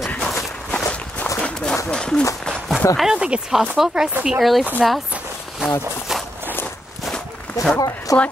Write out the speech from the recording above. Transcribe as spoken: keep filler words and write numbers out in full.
I don't think it's possible for us to be early for Mass. Uh,